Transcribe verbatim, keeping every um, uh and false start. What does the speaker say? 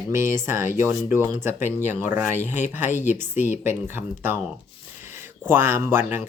เมษายนดวงจะเป็นอย่างไรให้ไพ่ยิปซีเป็นคำตอบ ความวันอัง